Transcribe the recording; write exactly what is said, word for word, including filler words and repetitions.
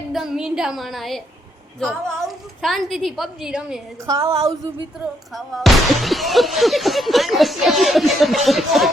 એકદમ મીંઢા માણા એ જો શાંતિથી પબજી રમે છે. ખાવા આવજો મિત્રો, ખાવા આવજો.